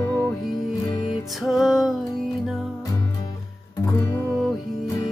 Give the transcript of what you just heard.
कोही छैन कोही।